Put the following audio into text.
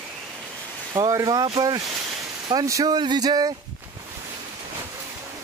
और वहाँ पर अंशुल, विजय।